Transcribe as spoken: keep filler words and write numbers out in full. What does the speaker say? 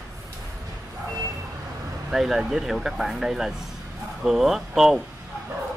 Đây là giới thiệu các bạn, đây là vữa tô.